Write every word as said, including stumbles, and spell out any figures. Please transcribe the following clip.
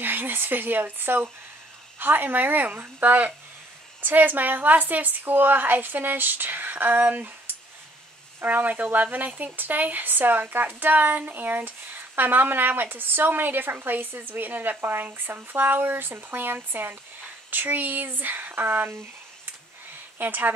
Doing this video. It's so hot in my room, but today is my last day of school. I finished um, around like eleven, I think, today. So I got done, and my mom and I went to so many different places. We ended up buying some flowers and plants and trees, um, and having